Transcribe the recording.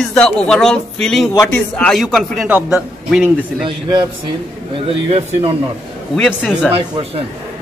Is the overall feeling? Are you confident of the winning this election? You have seen, whether you have seen or not. We have seen, sir. My question.